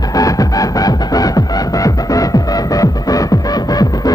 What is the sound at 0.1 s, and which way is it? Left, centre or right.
Music, left.